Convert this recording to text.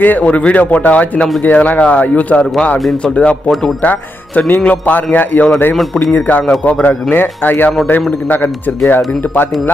ஒரு வீடியோ போட்டாவாச்சும் நம்மளுக்கு எதனா யூஸாக இருக்கும் அப்படின்னு சொல்லிட்டு தான் போட்டு விட்டேன். ஸோ நீங்களும் பாருங்கள் எவ்வளோ டைமண்ட் பிடிங்கிருக்காங்க கோப்ராக்குன்னு, 200 டைமண்டுக்கு என்ன கிடச்சிருக்கு அப்படின்ட்டு பார்த்தீங்களா.